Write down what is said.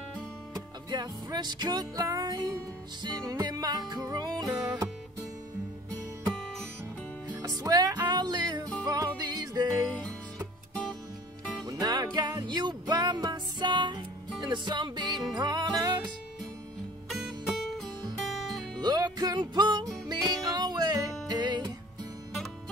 I've got fresh cut lime sitting in my Corona. I swear I'll live for these days when I got you by my side and the sun beating on us. Lord couldn't pull me away.